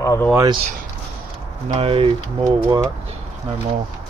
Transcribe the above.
Otherwise, no more work, no more.